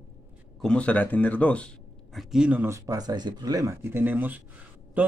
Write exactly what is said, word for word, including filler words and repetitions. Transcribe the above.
¿Cómo será tener dos? Aquí no nos pasa ese problema. Aquí tenemos